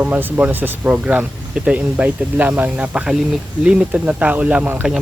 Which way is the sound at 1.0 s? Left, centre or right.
Centre.